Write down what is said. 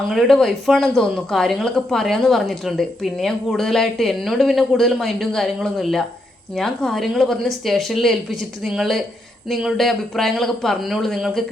ആങ്ങളുടെ വൈഫാണെന്ന് തോന്നുന്നു. കാര്യങ്ങളൊക്കെ പറയാമെന്ന് പറഞ്ഞിട്ടുണ്ട്. പിന്നെ ഞാൻ കൂടുതലായിട്ട് എന്നോട് പിന്നെ കൂടുതൽ മൈൻഡും കാര്യങ്ങളൊന്നുമില്ല. ഞാൻ കാര്യങ്ങൾ പറഞ്ഞ് സ്റ്റേഷനിൽ ഏൽപ്പിച്ചിട്ട് നിങ്ങൾ നിങ്ങളുടെ അഭിപ്രായങ്ങളൊക്കെ പറഞ്ഞോളൂ, നിങ്ങൾക്ക്.